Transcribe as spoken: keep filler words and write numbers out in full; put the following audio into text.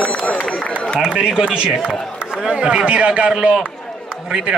Alberico Di Cecco. Ritira Carlo, ritira.